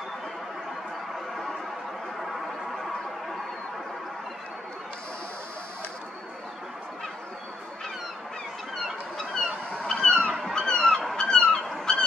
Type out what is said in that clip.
(no speech)